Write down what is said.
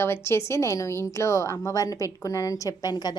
వచ్చేసి నేను ఇంట్లో అమ్మవారిని పెట్టుకున్నానని చెప్పాను కదా.